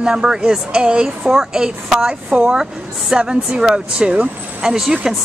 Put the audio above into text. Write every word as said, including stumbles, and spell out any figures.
Number is A four eight five four seven zero two, and as you can